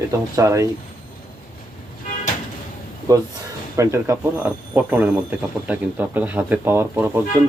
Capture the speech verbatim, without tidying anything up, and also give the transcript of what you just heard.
এটা হচ্ছে আড়াই গজ প্যান্টের কাপড় আর কটনের মধ্যে কাপড়টা কিন্তু আপনারা হাতে পাওয়ার পর বুঝবেন।